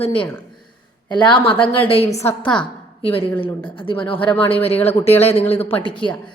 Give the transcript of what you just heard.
തന്നെയാണ്. എല്ലാ മതങ്ങളുടെയും സത്ത ഈ വരികളിലുണ്ട്. അതിമനോഹരമാണ് ഈ വരികൾ. കുട്ടികളെ, നിങ്ങളിത് പഠിക്കുക.